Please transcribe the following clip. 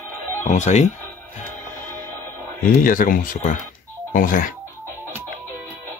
Vamos ahí. Y ya sé cómo se juega. Vamos allá.